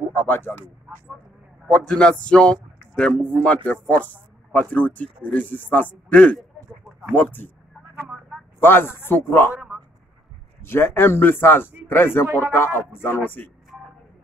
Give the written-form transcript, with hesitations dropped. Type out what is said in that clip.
Aba Diallo, coordination des mouvements des forces patriotiques et résistance D, Mopti, base Sokura. J'ai un message très important à vous annoncer.